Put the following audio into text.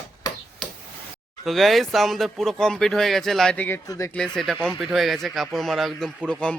তো গাইস আমাদের পুরো কমপ্লিট হয়ে গেছে, লাইটে গেট তো দেখলে সেটা কমপ্লিট হয়ে গেছে, কাপড় মারা একদম পুরো।